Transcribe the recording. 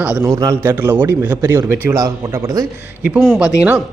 அது 100 நாள் தேட்டரில் ஓடி மிகப்பெரிய ஒரு வெற்றி விழாவாக கொண்டாடப்படுது. இப்பவும் பார்த்தீங்கன்னா.